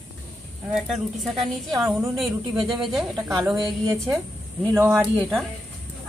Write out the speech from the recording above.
আমি একটা রুটি শাঁকা নিয়েছি, আমার উনুনে এই রুটি ভেজে ভেজে এটা কালো হয়ে গিয়েছে, এমনি লোহারি এটা।